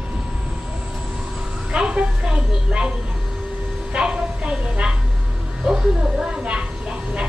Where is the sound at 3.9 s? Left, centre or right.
Centre.